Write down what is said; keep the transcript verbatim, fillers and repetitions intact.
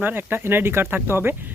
একটা NID card থাকতে হবে।